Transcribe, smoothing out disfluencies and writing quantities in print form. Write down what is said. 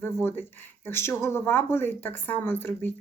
Виводить. Якщо голова болить, так само зробіть.